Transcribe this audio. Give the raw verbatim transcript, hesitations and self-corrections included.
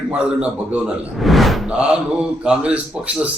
ಮಾಡಿದ್ರೆ ನಾ ಬಗ್ಗವನಲ್ಲ. ನಾನು ಕಾಂಗ್ರೆಸ್ ಪಕ್ಷದ.